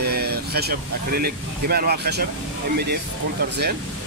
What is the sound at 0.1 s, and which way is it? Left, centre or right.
Speech, right.